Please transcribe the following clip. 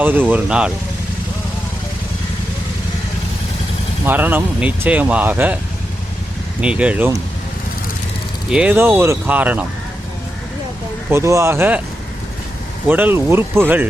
ஒரு நாள் மரணம் நிச்சயமாக நிகழும். ஏதோ ஒரு காரணம். பொதுவாக உடல் உறுப்புகள்.